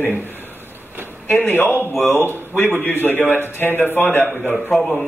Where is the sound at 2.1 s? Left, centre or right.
Right.